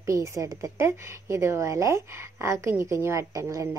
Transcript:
Piece എടുത്തിട്ട് ഇതുപോലെ കുഞ്ഞു കുഞ്ഞു വട്ടങ്ങളുണ്ടാക്കി.